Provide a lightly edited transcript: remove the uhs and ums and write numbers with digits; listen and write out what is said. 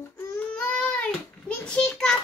Mor, min kikka.